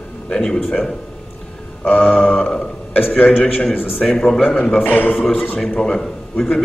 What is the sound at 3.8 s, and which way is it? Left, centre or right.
Speech, centre.